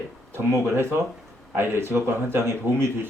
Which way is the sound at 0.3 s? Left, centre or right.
Right.